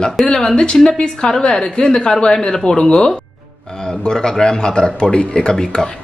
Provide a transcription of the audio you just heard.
இதுல வந்து சின்ன பீஸ் கருவா இருக்கு. இந்த கருவாயும் இதுல போடுங்க. ගොරක ග්‍රෑම් 4ක් පොඩි එක බික්කක්.